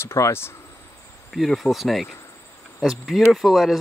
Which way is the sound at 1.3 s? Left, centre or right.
Centre.